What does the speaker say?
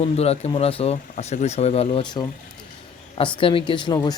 বন্ধুরা, কেমন আছো? আশা করি সবাই ভালো আছো। আজকে আমি গিয়েছিলাম অবশ্য।